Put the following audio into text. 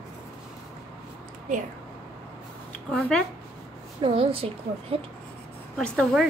There. Corvette? No, I don't say Corvette. What's the word?